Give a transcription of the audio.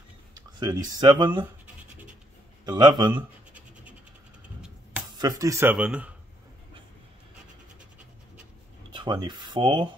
37, 11, 57, 24.